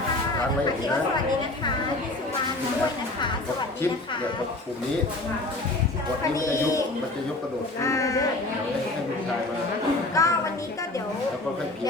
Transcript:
ค้างไว้อย่างนี้นะ สวัสดีนะคะพี่สุวรรณด้วยนะคะ สวัสดี ชิป นะคะ เนี่ยกดปุ่มนี้ กดนี้มันจะยกกระโดดขึ้นเดี๋ยวให้ลูกชายมา ก็วันนี้ก็เดี๋ยว แล้วก็ค่อยพิมพ์